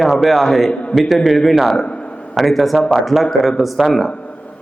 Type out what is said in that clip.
हवे आहे, मी ते मिळविणार आणि तसा पाठलाग करत असताना.